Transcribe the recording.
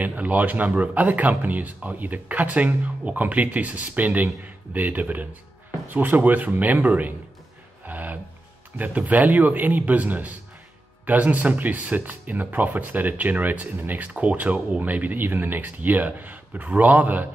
A large number of other companies are either cutting or completely suspending their dividends. It's also worth remembering that the value of any business doesn't simply sit in the profits that it generates in the next quarter or maybe even the next year, but rather